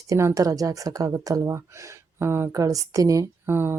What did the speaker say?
ದಿನ ಅಂತ ರಜೆ ಹಾಕ್ಸೋಕ್ಕಾಗುತ್ತಲ್ವ, ಕಳಿಸ್ತೀನಿ.